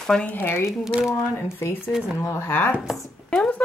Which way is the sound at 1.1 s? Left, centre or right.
Left.